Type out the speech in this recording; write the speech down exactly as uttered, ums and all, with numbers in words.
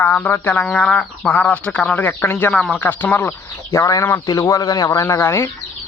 ఆంధ్ర, తెలంగాణ, మహారాష్ట్ర, కర్ణాటక ఎక్కడి నుంచైనా మన కస్టమర్లు ఎవరైనా, మన తెలుగు వాళ్ళు కానీ ఎవరైనా కానీ.